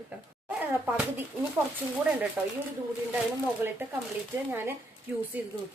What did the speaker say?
പകുതി, ഇനി കുറച്ചും കൂടെ ഉണ്ട് കേട്ടോ. ഈ ഒരു ഇതും കൂടി ഉണ്ട്. അതിന് മുകളിലത്തെ കംപ്ലീറ്റ് ഞാൻ യൂസ് ചെയ്ത് നോക്കി.